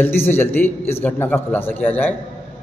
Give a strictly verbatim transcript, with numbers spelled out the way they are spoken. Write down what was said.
जल्दी से जल्दी इस घटना का खुलासा किया जाए।